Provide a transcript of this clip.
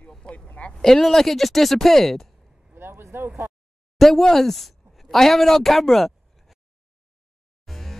It looked like it just disappeared. There was no car. There was. I have it on camera.